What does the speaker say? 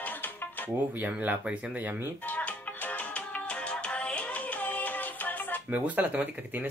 Uf, la aparición de Yamit. Me gusta la temática que tiene.